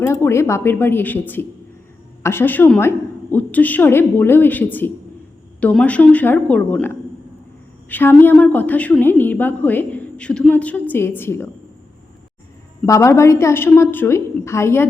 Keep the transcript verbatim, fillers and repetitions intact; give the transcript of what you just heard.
ঝগড়া করে বাপের বাড়ি এসেছি। আসার সময় উচ্চস্বরে বলেও এসেছি, তোমার সংসার করব না। স্বামী আমার কথা শুনে নির্বাক হয়ে শুধুমাত্র চেয়েছিল। বাবার বাড়িতে আসা মাত্রই ভাইয়া।